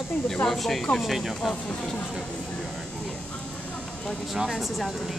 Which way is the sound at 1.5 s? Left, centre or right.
Centre.